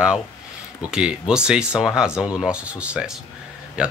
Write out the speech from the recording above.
Porque vocês são a razão do nosso sucesso. Já